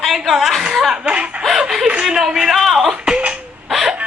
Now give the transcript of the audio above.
ไอ้กล่องอาหารอะคือโนมิโน